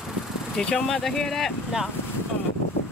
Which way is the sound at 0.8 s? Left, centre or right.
Centre.